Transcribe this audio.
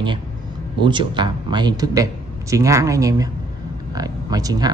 Anh em. 4,8 triệu, máy hình thức đẹp, chính hãng anh em nhé. Đấy, máy chính hãng.